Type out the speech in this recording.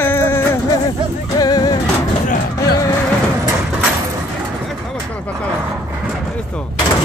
Vamos con las patadas. Listo.